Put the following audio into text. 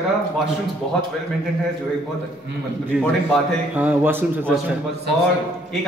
Washrooms बहुत well maintained है, जो एक बहुत मतलब इम्पोर्टेंट बात है। हाँ, वॉशरूम सबसे अच्छा है। और एक।